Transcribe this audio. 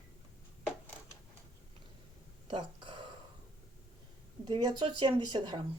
Так. 970 грам.